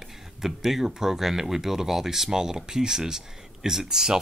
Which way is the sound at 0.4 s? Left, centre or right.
Centre.